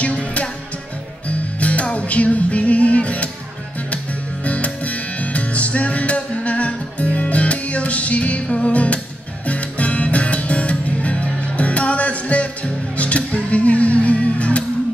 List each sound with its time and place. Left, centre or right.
0.0 s music: left
1.6 s music: left
4.5 s music: left